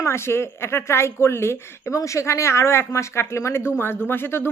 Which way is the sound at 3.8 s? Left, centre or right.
Left.